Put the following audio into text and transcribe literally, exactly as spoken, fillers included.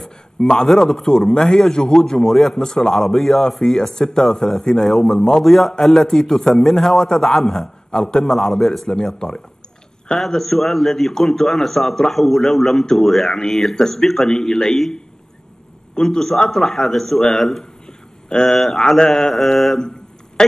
معذرة دكتور، ما هي جهود جمهورية مصر العربية في الستة وثلاثين يوم الماضية التي تثمنها وتدعمها القمة العربية الإسلامية الطارئة؟ هذا السؤال الذي كنت أنا سأطرحه لو لم يعني تسبقني إليه، كنت سأطرح هذا السؤال على.